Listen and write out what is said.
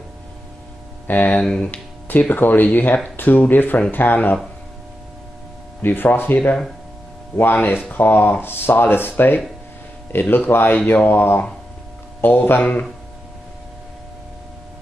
And typically you have two different kind of defrost heater. One is called solid state. It looks like your oven.